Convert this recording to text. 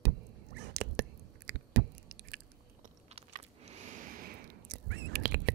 Sleepy.